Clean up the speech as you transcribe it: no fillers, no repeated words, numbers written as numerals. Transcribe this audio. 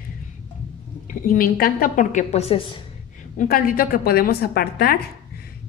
Y me encanta porque pues es un caldito que podemos apartar.